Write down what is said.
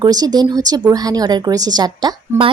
করেছি। দেন হচ্ছে বুরহানি অর্ডার করেছি 4টা। মা।